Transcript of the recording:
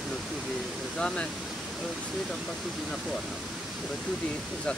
Tudi zame, seveda pa tudi naporno. Tudi za.